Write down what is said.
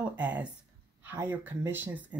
As higher commissions and